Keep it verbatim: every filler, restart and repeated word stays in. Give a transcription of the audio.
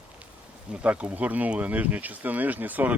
Ми так обгорнули нижню частину, нижні сорок.